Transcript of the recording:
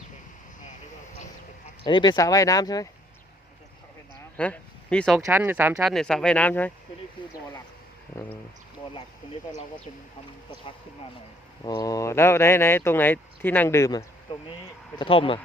นี่ก็ทำเป็นพัก อันนี้เป็นสระว่ายน้ำใช่ไหม ไม่ใช่สระว่ายน้ำ ฮะ มีสองชั้นสามชั้นเนี่ยสระว่ายน้ำใช่ไหม ตัวนี้คือบ่อหลัก อ๋อ บ่อหลักตรงนี้ก็เราก็เป็นทำสะพักขึ้นมาหน่อย อ๋อแล้วไหนไหนตรงไหนที่นั่งดื่มอ่ะ ตรงนี้ กระท่อมอ่ะ